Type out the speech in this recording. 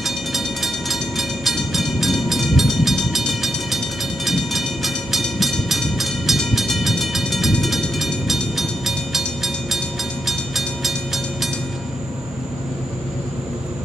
(no speech)